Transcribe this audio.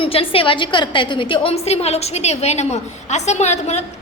सिंचन सेवा जी करताय तुम्ही, ती ओम श्री महालक्ष्मी देव्याय नमः असं म्हणत म्हणत.